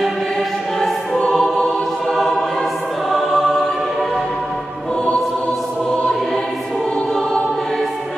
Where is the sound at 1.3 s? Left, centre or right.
Centre.